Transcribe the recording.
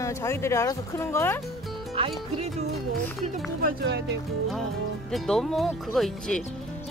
자기들이 알아서 크는 걸? 아니 그래도 뭐 풀도 뽑아줘야 되고. 아, 근데 너무 그거 있지.